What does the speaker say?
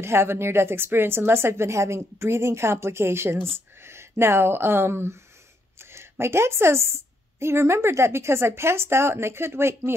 Have a near-death experience unless I've been having breathing complications. Now, my dad says he remembered that because I passed out and they couldn't wake me